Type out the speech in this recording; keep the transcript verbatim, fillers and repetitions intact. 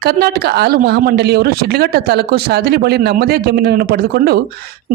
ಕರ್ನಾಟಕ ಹಾಲು ಮಹಾಮಂಡಳಿಯವರು ಶಿಡ್ಲಘಟ್ಟ ತಾಲೂಕು ಸಾದಲಿ ಬಳಿ ನಮ್ಮದೇ ಜಮೀನನ್ನು ಪಡೆದುಕೊಂಡು.